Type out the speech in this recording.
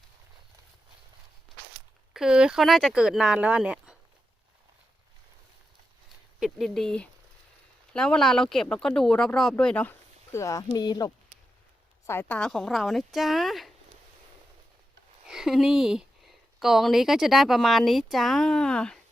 คือเขาน่าจะเกิดนานแล้วอันเนี้ย ปิดดีๆ แล้วเวลาเราเก็บเราก็ดูรอบๆด้วยเนาะเผื่อมีหลบ สายตาของเรานะจ๊ะ นี่ กองนี้ก็จะได้ประมาณนี้จ้า